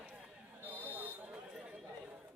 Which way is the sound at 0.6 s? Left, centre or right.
Right.